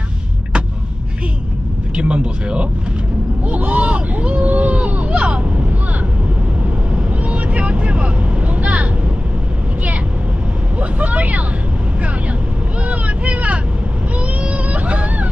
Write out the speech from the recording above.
느낌만 보세요. 오, 우와. 우와. 오, 대박 대박. 뭔가 이게 쏠려. 쏠려. 오, 대박. 오.